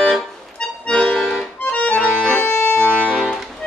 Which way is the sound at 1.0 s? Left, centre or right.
Centre.